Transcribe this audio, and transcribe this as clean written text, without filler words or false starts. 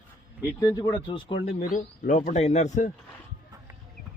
ఇటు నుంచి కూడా చూసుకోండి మీరు లోపల ఇన్నర్స్.